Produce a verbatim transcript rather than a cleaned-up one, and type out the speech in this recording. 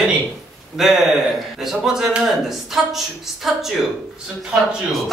제니. 네. 네, 첫 번째는 스타츄, 스타츄. 스타츄.